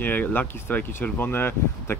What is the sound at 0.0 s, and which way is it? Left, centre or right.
Speech, left.